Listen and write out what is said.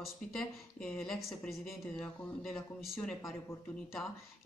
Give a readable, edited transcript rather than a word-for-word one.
Ospite l'ex presidente della Commissione Pari Opportunità,